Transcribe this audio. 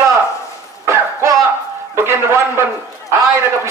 Kwah ba kin wan ban ai da ka.